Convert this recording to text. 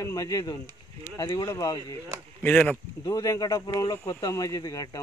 మస్జిద్ ఉంది, అది కూడా బాగా చేశాం. మీదేనా? దూదెంకటాపురంలో కొత్త మస్జిద్ కట్టాం.